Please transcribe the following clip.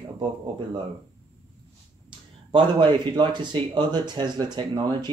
Above or below. By the way, if you'd like to see other Tesla technology